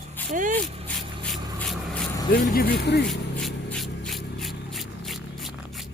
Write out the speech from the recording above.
Eh? They will give you free.